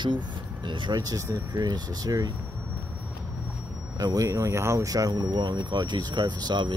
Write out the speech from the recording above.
Truth and his righteousness, pure and sincerity, and waiting on Yahawashi, whom the world only called Jesus Christ, for salvation.